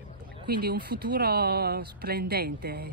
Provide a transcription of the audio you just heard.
Quindi un futuro splendente.